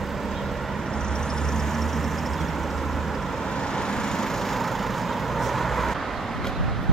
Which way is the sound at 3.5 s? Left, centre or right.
Centre.